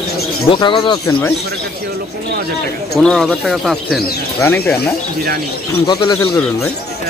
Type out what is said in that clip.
বোখরা কত চাচ্ছেন ভাই? 15,000 টাকা। 15,000 টাকা চাচ্ছেন। রানিং পেয়ার না? জি, রানিং। কত সেল করবেন ভাই? এটা।